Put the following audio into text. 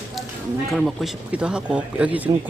그걸 먹고 싶기도 하고 여기 지금.